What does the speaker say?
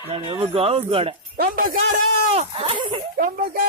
బుగ్గోడ.